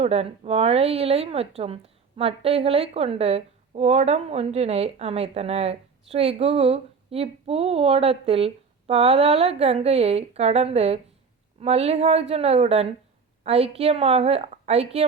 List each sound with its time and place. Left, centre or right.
0.0 s speech: right